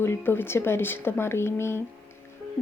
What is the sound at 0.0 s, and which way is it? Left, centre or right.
Speech, left.